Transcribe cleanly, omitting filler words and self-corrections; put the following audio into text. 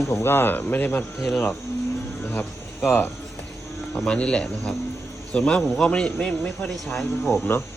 ผมก็ไม่ได้มา test หรอก นะครับ ก็ ประมาณนี้แหละนะครับ ส่วนมากผมก็ไม่ค่อยได้ใช้ scope เนาะ